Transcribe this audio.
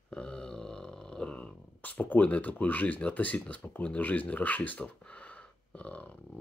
спокойной такой жизни, относительно спокойной жизни рашистов.